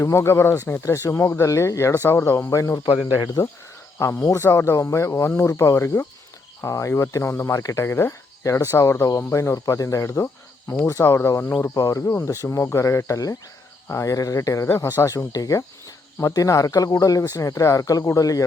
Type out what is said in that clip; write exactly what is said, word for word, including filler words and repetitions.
ಶಿವಮೊಗ್ಗ ಬರೋದು ಸ್ನೇಹಿತರೆ, ಶಿವಮೊಗ್ಗದಲ್ಲಿ ಎರಡು ಸಾವಿರದ ಒಂಬೈನೂರು ರೂಪಾಯಿಂದ ಹಿಡಿದು ಮೂರು ಸಾವಿರದ ಒಂಬೈ ಒಂದುನೂರು ರೂಪಾಯಿವರೆಗೂ ಆ, ಇವತ್ತಿನ ಒಂದು ಮಾರ್ಕೆಟ್ ಆಗಿದೆ. ಎರಡು ಸಾವಿರದ ಒಂಬೈನೂರು ರೂಪಾಯಿಂದ ಹಿಡಿದು ಮೂರು ಸಾವಿರದ ಒಂದುನೂರು ರೂಪಾಯಿವರೆಗೂ ಒಂದು ಶಿವಮೊಗ್ಗ ರೇಟಲ್ಲಿ ಎರಡು ರೇಟ್ ಇರುತ್ತೆ ಹೊಸ ಶುಂಠಿಗೆ. ಮತ್ತು ಇನ್ನು ಅರ್ಕಲ್ಗೂಡಲ್ಲಿ ಸ್ನೇಹಿತರೆ, ಅರ್ಕಲ್ಗೂಡಲ್ಲಿ.